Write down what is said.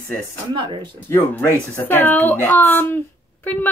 I'm not racist. You're racist against brunettes. Pretty much.